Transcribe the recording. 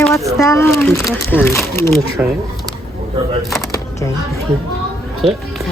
What's that? I'm gonna try it. Okay. That's it.